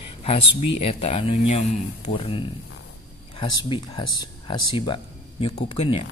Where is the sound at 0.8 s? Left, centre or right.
Left.